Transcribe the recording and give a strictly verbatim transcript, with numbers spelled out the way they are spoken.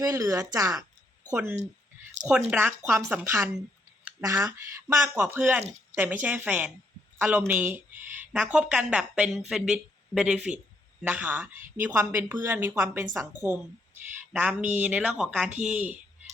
ช่วยเหลือจากคน คนรักความสัมพันธ์นะคะ มากกว่าเพื่อนแต่ไม่ใช่แฟน อารมณ์นี้ นะคบกันแบบเป็น friend with benefit นะคะ มีความเป็นเพื่อน มีความเป็นสังคม นะมีในเรื่องของการที่